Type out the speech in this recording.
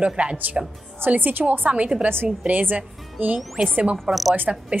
Burocrática. Solicite um orçamento para sua empresa e receba uma proposta.